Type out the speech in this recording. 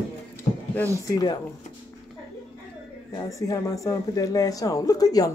Let me see that one. Y'all see how my son put that lash on? Look at your.